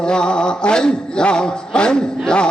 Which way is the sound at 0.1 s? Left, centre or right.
Left.